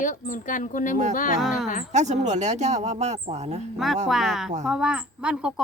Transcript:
เยอะเหมือนกันคนในหมู่บ้านนะคะ ถ้าสำรวจแล้วย่าว่ามากกว่านะ มากกว่า เพราะว่าบ้านกก.